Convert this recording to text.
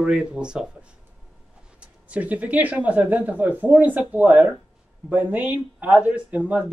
Rate will suffice. Certification must identify foreign supplier by name, address, and must be